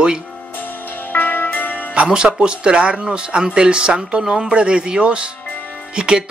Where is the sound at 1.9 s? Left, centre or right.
Right.